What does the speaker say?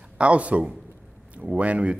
Also, when we